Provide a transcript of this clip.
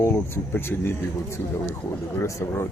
Половців, печенігів отсюда виходив, реставрацію.